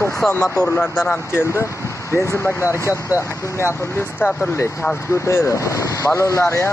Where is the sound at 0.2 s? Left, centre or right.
Centre.